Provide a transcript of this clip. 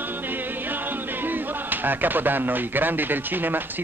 A Capodanno i grandi del cinema si